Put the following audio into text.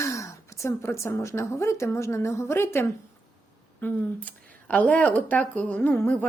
Про це можна говорити, можна не говорити. Але отак, ну, ми